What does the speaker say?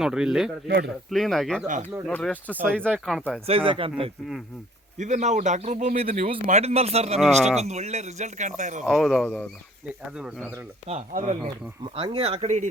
ನೋಡ್ರಿ ಇಲ್ಲಿ. ನೋಡ್ರಿ. ಕ್ಲೀನ್ ಆಗಿ ನೋಡ್ರಿ, ಎಷ್ಟು ಸೈಜ್ ಆಗಿ ಕಾಣ್ತಾ ಇದೆ. ಸೈಜ್ ಕಾಣ್ತಾ ಐತಿ. ಹ್ಮ್ ಹ್ಮ್ ಇದು ನಾವು ಡಾಕ್ಟರ್ ಭೂಮಿ ಇದನ್ನ ಯೂಸ್ ಮಾಡಿದ್ಮೇಲೆ ಸರ್ ನಮಗೆ ಇಷ್ಟಕ್ಕೊಂದು ಒಳ್ಳೆ ರಿಸಲ್ಟ್ ಕಾಣ್ತಾ ಇರೋದು. ಹೌದೌದೌದು. ಅದು ನೋಡಿ, ಅದ್ರಲ್ಲೂ. ಹಾ, ಅದ್ರಲ್ಲಿ ನೋಡಿ. ಹಂಗೆ ಆ ಕಡೆ ಇಡಿ.